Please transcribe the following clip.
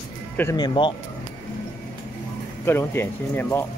这是面包，各种点心面包。